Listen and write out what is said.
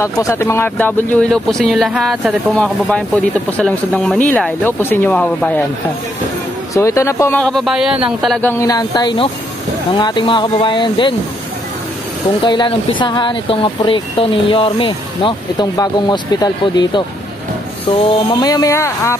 Po sa ating mga FW, hello po sa inyo lahat. Sa ating po mga kababayan po dito po sa lungsod ng Manila, hello po sa inyo mga kababayan. So ito na po mga kababayan ang talagang inaantay, no, ng ating mga kababayan din. Kung kailan umpisahan itong proyekto ni Yorme, no, itong bagong hospital po dito. So mamaya-maya.